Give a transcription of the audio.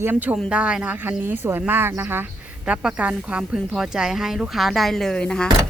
เยี่ยมชมได้นะคะ คันนี้สวยมากนะคะ รับประกันความพึงพอใจให้ลูกค้าได้เลยนะคะ